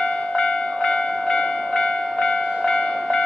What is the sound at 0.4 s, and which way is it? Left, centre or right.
Train, left.